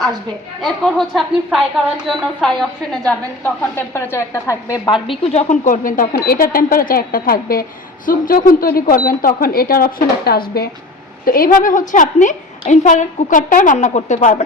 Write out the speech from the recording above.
আসবে। এরপর হচ্ছে আপনি ফ্রাই করার জন্য ফ্রাই অপশনে যাবেন, তখন টেম্পারেচার একটা থাকবে। বারবিকিউ যখন করবেন তখন এটা টেম্পারেচার একটা থাকবে। স্যুপ যখন তৈরি করবেন তখন এটার অপশন একটা আসবে। তো এইভাবে হচ্ছে আপনি ইনফ্রারেড কুকারটা রান্না করতে পারবেন।